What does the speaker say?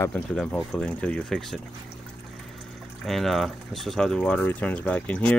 Happen to them hopefully until you fix it. And this is how the water returns back in here.